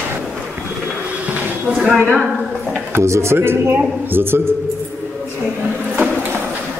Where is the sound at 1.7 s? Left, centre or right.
Centre.